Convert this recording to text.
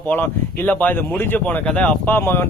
போலாம். இல்லப்பா இது முடிஞ்சு போன கதை, அப்பா மகன்.